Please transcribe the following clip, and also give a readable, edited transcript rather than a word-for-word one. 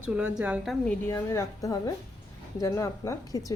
চুলার জালটা মিডিয়ামে রাখতে হবে যেন আপনার খিচুড়ি।